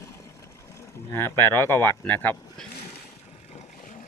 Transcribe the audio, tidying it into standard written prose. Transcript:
นะฮะ800 กว่าวัตต์นะครับ